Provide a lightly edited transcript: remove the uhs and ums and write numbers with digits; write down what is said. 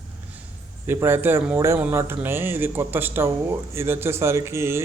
ఇప్పుడైతే మూడే ఉన్నట్టున్నాయి. ఇది కొత్త స్టవ్. ఇది వచ్చేసరికి.